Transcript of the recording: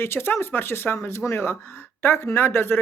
Часами, смарт-часами дзвонила. Так, треба.